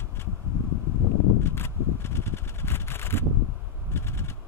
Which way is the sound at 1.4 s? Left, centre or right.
Left.